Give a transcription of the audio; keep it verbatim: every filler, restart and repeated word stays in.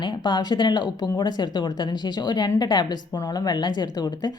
അപ്പോൾ ആവശ്യത്തിനുള്ള ഉപ്പും കൂടെ ചേർത്ത് കൊടുത്തതിന് ശേഷം ഒരു രണ്ട് ടേബിൾ സ്പൂണോളം വെള്ളം ചേർത്ത് കൊടുത്ത്.